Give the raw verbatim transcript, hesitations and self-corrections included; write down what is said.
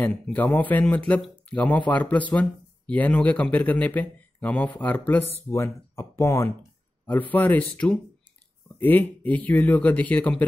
N. Gamma of n मतलब gamma of r plus one, ये N हो गया कंपेयर करने पे, gamma of r plus one upon alpha raise to a, a की value अगर देखिए कंपेयर।